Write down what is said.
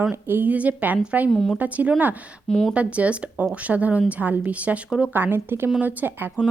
কারণ এই যে প্যান ফ্রাই মোমোটা ছিল না, মোমোটা জাস্ট অসাধারণ ঝাল, বিশ্বাস করো কানের থেকে মনে হচ্ছে এখনও।